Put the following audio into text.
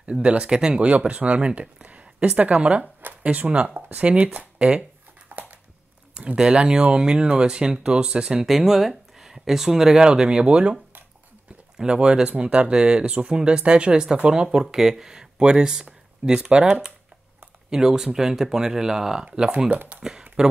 De las que tengo yo personalmente. Esta cámara es una Zenit E del año 1969. Es un regalo de mi abuelo. La voy a desmontar de su funda. Está hecha de esta forma porque puedes disparar y luego simplemente ponerle la funda. Pero